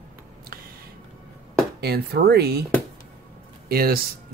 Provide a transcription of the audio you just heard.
And 3 is